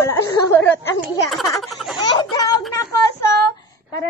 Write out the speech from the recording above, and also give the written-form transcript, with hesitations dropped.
Wala na hurot ang iya. Eh, daog na ko. So,